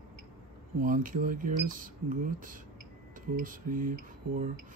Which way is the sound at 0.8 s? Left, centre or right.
Right.